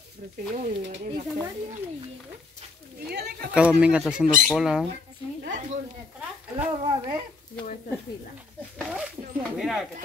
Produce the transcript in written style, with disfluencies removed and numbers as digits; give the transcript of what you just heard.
Acá Dominga está haciendo cola. Yo voy a hacer fila. Mira.